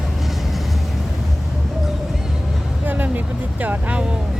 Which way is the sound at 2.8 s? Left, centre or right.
Right.